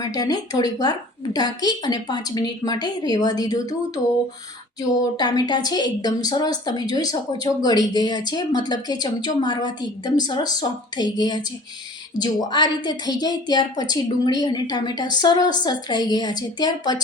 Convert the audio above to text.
ટામેટાને થોડીક વાર ઢાંકી અને 5 મિનિટ માટે રહેવા દીધું હતું. તો જો ટામેટાં છે એકદમ સરસ તમે જોઈ શકો છો ગળી ગયા છે, મતલબ કે ચમચો મારવાથી એકદમ સરસ સોફ્ટ થઈ ગયા છે. જુઓ, આ રીતે થઈ જાય ત્યાર પછી ડુંગળી અને ટામેટાં સરસ સતળાઈ ગયા છે. ત્યાર પછી.